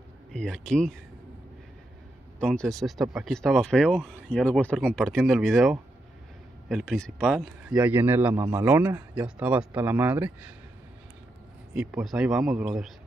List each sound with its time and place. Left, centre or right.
0.3 s speech: centre
2.4 s speech: centre
11.7 s speech: centre